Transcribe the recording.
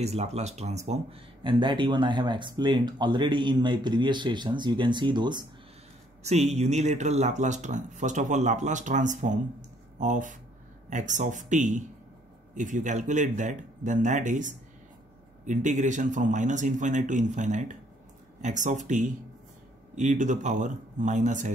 Is Laplace transform, and that even I have explained already in my previous sessions. You can see those. See, unilateral Laplace, first of all, Laplace transform of x of t, if you calculate that, then that is integration from minus infinite to infinite x of t e to the power minus.